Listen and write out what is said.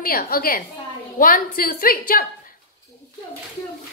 Here again. 1, 2, 3, jump.